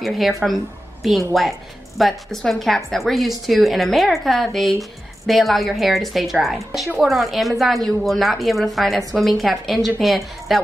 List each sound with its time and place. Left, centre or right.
0.0 s a woman's voice: centre